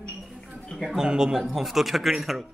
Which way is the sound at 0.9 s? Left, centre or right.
Centre.